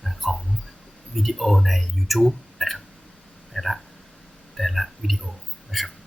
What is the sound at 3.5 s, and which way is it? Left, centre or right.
Speech, centre.